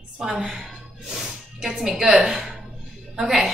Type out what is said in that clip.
This one gets me good. Okay.